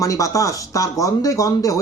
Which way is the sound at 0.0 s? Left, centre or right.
Left.